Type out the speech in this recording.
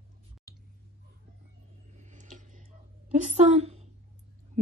دوستان.